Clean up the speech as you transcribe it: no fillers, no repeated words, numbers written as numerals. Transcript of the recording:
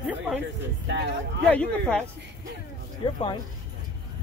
You're fine. Yeah, you can pass. You're fine.